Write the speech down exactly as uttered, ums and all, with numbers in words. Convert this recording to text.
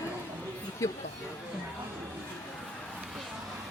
귀엽다.